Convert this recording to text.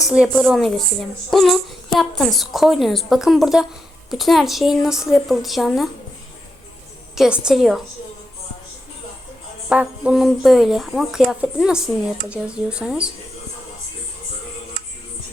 Nasıl yapılır onu göstereceğim. Bunu yaptınız, koydunuz. Bakın burada bütün her şeyin nasıl yapılacağını gösteriyor. Bak bunun böyle ama kıyafeti nasıl yapacağız diyorsanız.